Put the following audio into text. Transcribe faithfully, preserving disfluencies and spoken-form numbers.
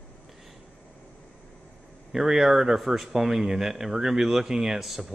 Here we are at our first plumbing unit, and we're gonna be looking at supply.